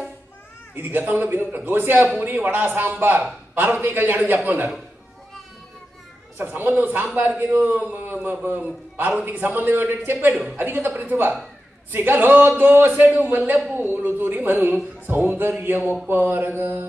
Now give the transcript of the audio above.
ఇది గతంలో వినుంటారు. దోశ పూరి వడా సాంబార్ పార్వతీ కళ్యాణం చెప్పమన్నారు. అసలు సంబంధం సాంబార్కిను పార్వతీకి సంబంధం ఏమిటంటే చెప్పాడు. అది కదా ప్రతిభ. సిగలో దోసెడు మల్లెపూలు తురిమన్ సౌందర్యమొప్పారగా.